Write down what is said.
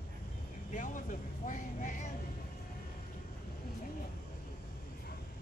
Đéo bao giờ khoe mẽ gì.